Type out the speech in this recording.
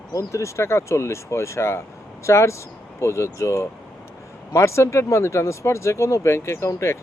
29 টাকা 40 পয়সা, চার্জ প্রযোজ্য। মার্চেন্ট্রেড মানি ট্রান্সফার, যে কোনো ব্যাংক অ্যাকাউন্টে 1।